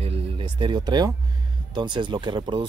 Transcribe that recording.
El estéreo Treo. Entonces lo que reproduce.